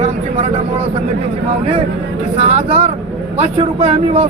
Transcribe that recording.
आमची मराठा मराठा संघटनेची मागणी आहे की 6500 रुपये हमी भाव.